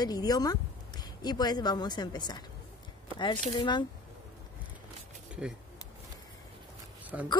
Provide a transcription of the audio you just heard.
El idioma y pues vamos a empezar. A ver, Suleimán. ¿Qué?